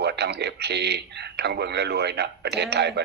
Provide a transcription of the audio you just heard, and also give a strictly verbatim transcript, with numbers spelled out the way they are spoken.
ทั้ง เอฟ ซี ทั้งเบิงและรวยนะประเทศไทย